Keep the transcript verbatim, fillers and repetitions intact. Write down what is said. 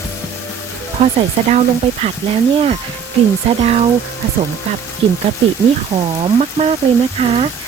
พอใส่สะเดาลงไปผัดแล้วเนี่ย กลิ่นสะเดาผสมกับกลิ่นกะปินี่หอมมากๆเลยนะคะ